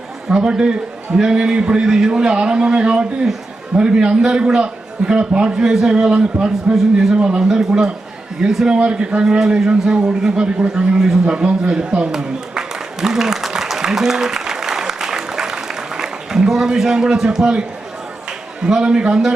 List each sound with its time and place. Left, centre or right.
0.3 s a man's voice: centre
11.7 s applause: centre
18.3 s a man's voice: centre